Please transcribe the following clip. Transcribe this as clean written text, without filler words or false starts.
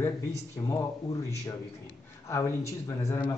به است که ما او رو ریشیابی کنیم. اولین چیز به نظر من.